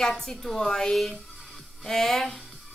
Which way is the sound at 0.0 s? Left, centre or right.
Centre.